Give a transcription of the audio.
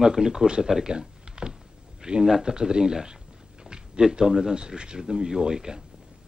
Kuni ko'rsatar ekan. Rinatni qidiringlar. Detdomladan surishtirdim, yo'q ekan.